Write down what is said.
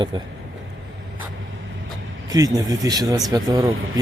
Квітня 2025 року.